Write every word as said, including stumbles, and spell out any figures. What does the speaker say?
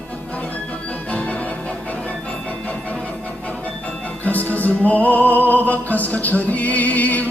Казка зимова, казка чарівна.